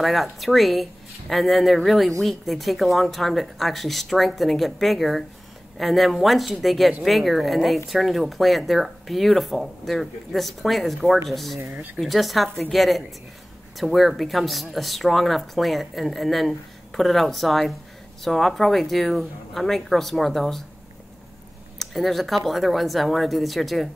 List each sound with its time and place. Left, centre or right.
0.0 s speech: centre
11.7 s speech: right
12.0 s speech: centre
21.7 s speech: centre